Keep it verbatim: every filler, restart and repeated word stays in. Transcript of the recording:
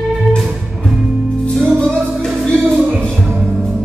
Too much confusion.